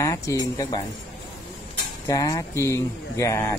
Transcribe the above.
Cá chiên các bạn, cá chiên, gà.